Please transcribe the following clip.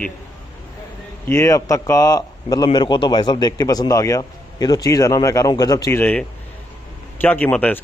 ये अब तक का मतलब मेरे को तो भाई साहब देखते पसंद आ गया। ये तो चीज़ है ना, मैं कह रहा हूँ गजब चीज़ है ये। क्या कीमत है इसकी?